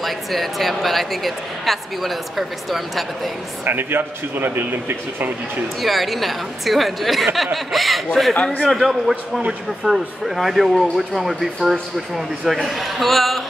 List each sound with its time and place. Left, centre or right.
0.0 s speech: centre
3.6 s speech: right
5.8 s speech: centre
9.1 s a man's voice: right
9.8 s speech: centre